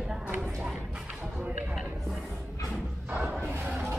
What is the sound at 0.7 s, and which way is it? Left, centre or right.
Speech, right.